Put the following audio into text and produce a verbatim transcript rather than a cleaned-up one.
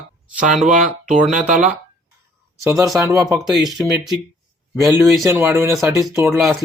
सांडवा तोडण्यात आला. सदर सांडवा फक्त इस्टिमेटची व्हॅल्युएशन वाढविण्यासाठीच तोडला असल्या.